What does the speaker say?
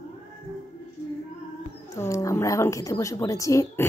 তো আমরা এখন খেতে বসে পড়েছি।